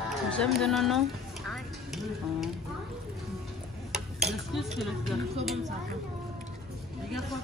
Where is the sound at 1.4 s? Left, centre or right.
Centre.